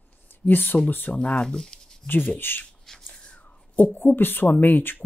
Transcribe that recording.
e solucionado de vez. Ocupe sua mente com